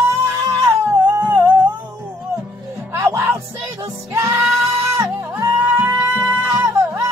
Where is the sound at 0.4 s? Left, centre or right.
Right.